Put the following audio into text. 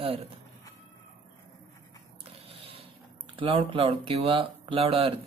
Earth. Cloud cloud किंवा cloud अर्थ.